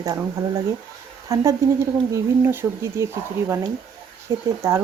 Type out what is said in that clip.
দারুণ ভালো লাগে। ঠান্ডার দিনে যেরকম বিভিন্ন সবজি দিয়ে খিচুড়ি বানাই, খেতে দারুণ।